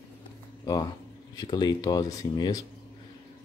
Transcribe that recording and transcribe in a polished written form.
Ó, fica leitosa assim mesmo.